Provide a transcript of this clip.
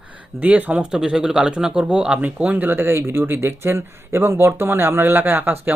দিয়ে সমস্ত বিষয়গুলোকে আলোচনা করব। আপনি কোন জেলা থেকে এই ভিডিওটি দেখছেন এবং বর্তমানে আপনার এলাকায় আকাশ কেমন।